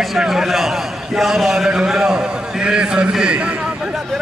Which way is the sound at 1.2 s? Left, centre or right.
Centre.